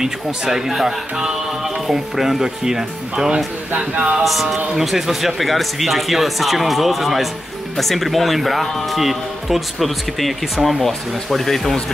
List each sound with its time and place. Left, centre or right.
0.0 s speech: centre
3.7 s speech: right
4.2 s speech: centre